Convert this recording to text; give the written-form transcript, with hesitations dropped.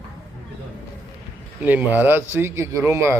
નહીં, મહારાજ શ્રી કે ગૃહમાં.